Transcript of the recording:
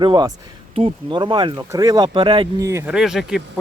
При вас. Тут нормально, крила передні, рижики.